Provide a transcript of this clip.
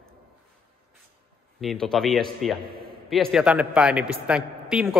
Niin viestiä tänne päin, niin pistetään Timco.